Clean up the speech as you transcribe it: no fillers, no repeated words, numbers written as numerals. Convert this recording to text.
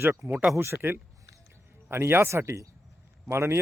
मोठा होऊ शकेल आणि यासाठी माननीय.